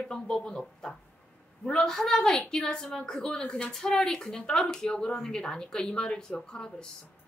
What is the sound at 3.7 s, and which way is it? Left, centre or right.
A woman's voice, centre.